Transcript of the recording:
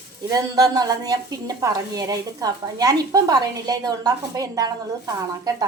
ഇതെന്താന്നുള്ളത് ഞാൻ പിന്നെ പറഞ്ഞു തരാം. ഇത് ഞാനിപ്പം പറയണില്ല, ഇത് ഉണ്ടാക്കുമ്പോൾ എന്താണെന്നുള്ളത് കാണാം കേട്ടോ.